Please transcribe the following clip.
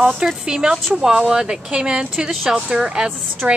Altered female Chihuahua that came into the shelter as a stray.